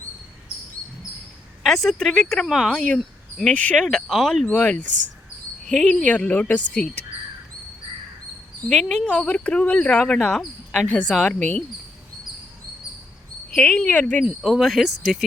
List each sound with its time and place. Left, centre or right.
1.6 s speech: centre
3.4 s speech: centre
4.4 s speech: centre
5.6 s speech: centre
8.7 s speech: centre
13.6 s speech: centre
14.4 s speech: centre